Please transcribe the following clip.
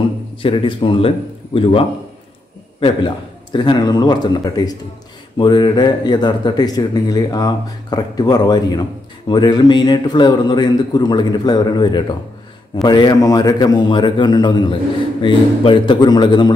ചെറിയ ടീസ്പൂണിൽ ഉലുവ, വേപ്പില, ഇത്രയും സാധനങ്ങൾ നമ്മൾ വറുത്തിടണം. ടേസ്റ്റ് മോരുകറിയുടെ യഥാർത്ഥ ടേസ്റ്റ് കിട്ടണമെങ്കിൽ ആ കറക്റ്റ് വറവായിരിക്കണം. മോരുകറിയിൽ മെയിനായിട്ട് ഫ്ലേവർ എന്ന് പറയുന്നത് കുരുമുളകിന്റെ ഫ്ലേവറാണ് വരിക കേട്ടോ. പഴയ അമ്മമാരൊക്കെ അമ്മൂമ്മമാരൊക്കെ കണ്ടിട്ടുണ്ടാവും നിങ്ങൾ ഈ പഴുത്ത കുരുമുളക് നമ്മൾ.